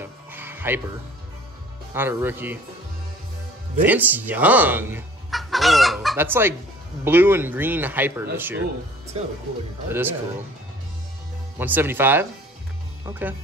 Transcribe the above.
A hyper. Not a rookie. Vince Young. Whoa. That's like blue and green hyper this year. Cool. It's kind of a cool looking card. It is cool. 175? Okay.